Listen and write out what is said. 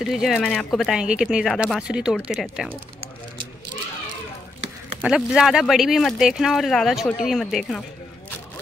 जो है मैंने आपको बताया कि कितनी ज़्यादा बांसुरी तोड़ते रहते हैं वो, मतलब ज़्यादा बड़ी भी मत देखना और ज़्यादा छोटी भी मत देखना।